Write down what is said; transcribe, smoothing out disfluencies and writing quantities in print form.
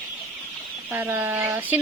Para